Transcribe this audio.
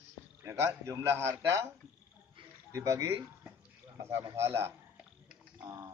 Ya kan? Jumlah harta dibagi masalah-masalah.